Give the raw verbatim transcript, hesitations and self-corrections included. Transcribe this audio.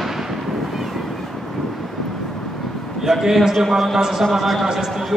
Ja keihäskilpailun kanssa samanaikaisesti.